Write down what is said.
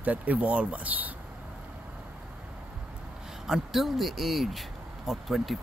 that evolve us. Until the age of 25.